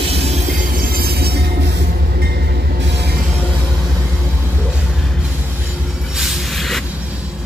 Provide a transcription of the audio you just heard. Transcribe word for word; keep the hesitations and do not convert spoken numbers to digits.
(no speech)